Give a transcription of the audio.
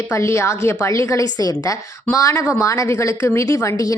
பள்ளி ஆகிய பள்ளிகளைச் சேர்ந்த மாணவ மாணவிகளுக்கு மிதி வண்டியின்.